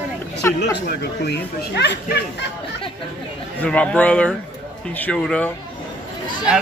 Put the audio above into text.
She looks like a queen, but she's a king. This is my brother. He showed up.